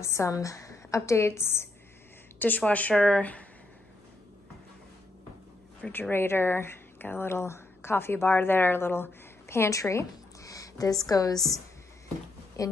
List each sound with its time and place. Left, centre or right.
0.0 s a woman's voice: left
2.3 s a sound: left
2.6 s speech: left
5.9 s speech: left
11.1 s a woman's voice: left
12.6 s a woman's voice: left